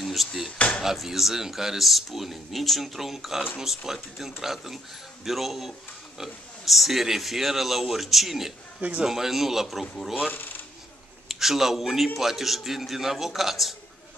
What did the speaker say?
Niște avize în care se spune, nici într-un caz nu se poate de intrat în birou, se referă la oricine, exact. Numai nu la procuror și la unii poate și din avocați.